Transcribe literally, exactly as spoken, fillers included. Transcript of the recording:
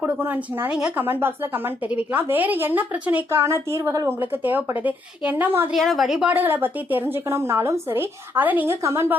கொடுக்கணும்னு நினச்சிங்கன்னா நீங்கள் கமெண்ட் பாக்ஸில் கமெண்ட் தெரிவிக்கலாம். வேறு என்ன பிரச்சனைக்கான தீர்வுகள் உங்களுக்கு தேவைப்படுது, என்ன மாதிரியான வழிபாடுகளை பற்றி தெரிஞ்சுக்கணும்னாலும் சரி, அதை நீங்கள் கமெண்ட்.